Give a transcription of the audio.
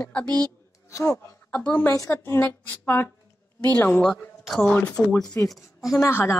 अभी सो अब मैं इसका नेक्स्ट पार्ट भी लाऊंगा, third, fourth, fifth, ऐसे मैं हरा।